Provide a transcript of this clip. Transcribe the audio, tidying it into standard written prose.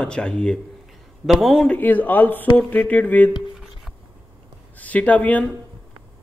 चाहिए। The wound is also treated with Cetavian.